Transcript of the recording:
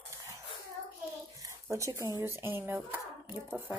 But you can use any milk you prefer.